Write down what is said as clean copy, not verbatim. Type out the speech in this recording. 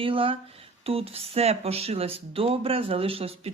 Тут все пошилось добре, залишилось під.